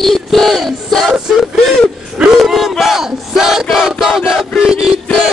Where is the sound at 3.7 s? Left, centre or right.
Centre.